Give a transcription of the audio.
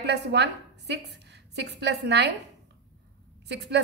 Plus 1 6, 6 plus 9, 6 plus.